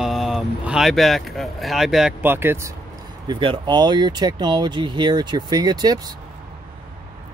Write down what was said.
High back buckets. You've got all your technology here at your fingertips.